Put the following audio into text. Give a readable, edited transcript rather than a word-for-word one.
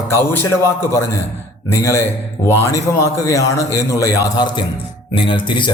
കൗശലവാക്ക് പറഞ്ഞ് നിങ്ങളെ വാണിഭമാക്കുകയാണ് എന്നുള്ള യാഥാർത്ഥ്യം നിങ്ങൾ തിരിച്ചറിയണം.